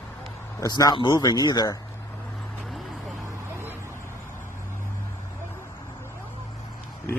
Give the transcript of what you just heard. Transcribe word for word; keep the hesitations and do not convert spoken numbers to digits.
It's not moving either.